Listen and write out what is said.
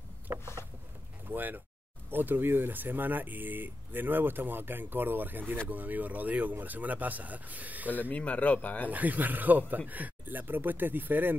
Bueno, otro video de la semana y de nuevo estamos acá en Córdoba, Argentina, con mi amigo Rodrigo, como la semana pasada. Con la misma ropa, ¿eh? Con la misma ropa. La propuesta es diferente.